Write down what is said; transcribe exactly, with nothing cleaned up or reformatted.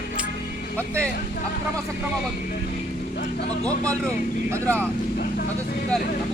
ಮತ್ತೆ ಅಕ್ರಮ ಸಕ್ರಮ ಬಂತು. ನಮ್ಮ ಗೋಪಾಲರು ಅದರ ಸದಸ್ಯರಿದ್ದಾರೆ. ನಮ್ಮ.